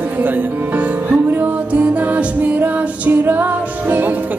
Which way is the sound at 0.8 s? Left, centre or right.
Right.